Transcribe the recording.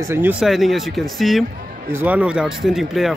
It's a new signing, as you can see him. He's one of the outstanding players.